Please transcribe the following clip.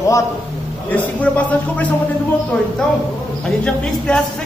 Moto, ele segura bastante compressão para dentro do motor. Então, a gente já fez testes.